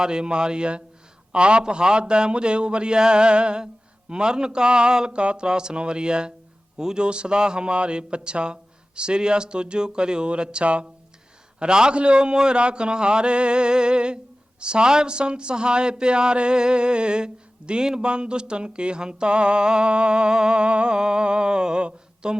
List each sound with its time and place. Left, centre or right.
0.0 s a man's voice: centre